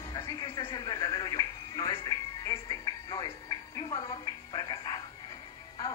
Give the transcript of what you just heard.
Así que este es el verdadero yo, no este, este, no este. Triunfador, fracasado.